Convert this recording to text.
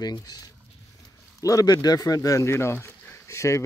A little bit different than, you know, shaving.